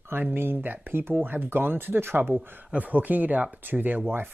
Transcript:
I mean that people have gone to the trouble of hooking it up to their Wi-Fi.